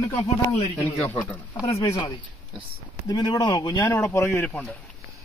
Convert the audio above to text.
Comfortable. എനിക്ക് കംഫർട്ടാണ്. അത്രയും space മതി. യെസ്. ഇത് ഇവിടെ നോക്കൂ, ഞാനിവിടെ പുറകെ ഇരിപ്പുണ്ട്.